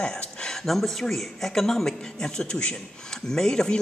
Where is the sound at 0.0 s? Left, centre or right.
Centre.